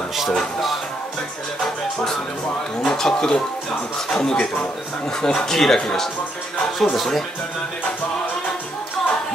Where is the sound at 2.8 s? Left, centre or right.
Centre.